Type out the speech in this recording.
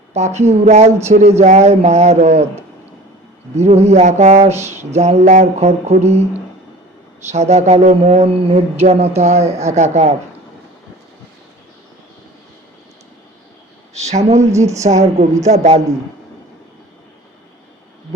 পাখি উড়াল ছেড়ে যায় মায়ারদ, বিরহী আকাশ, জানলার খড়খড়ি, সাদা কালো মন নির্জনতায় একাকার। শ্যামলজিৎ সাহার কবিতা বালি।